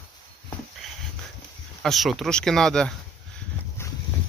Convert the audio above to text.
А що, трошки треба.